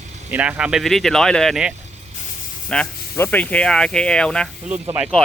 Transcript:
นี่นะทำเป็นซีรีส์700เลยอันนี้ นะรถเป็น KR KL นะ รุ่นสมัยก่อน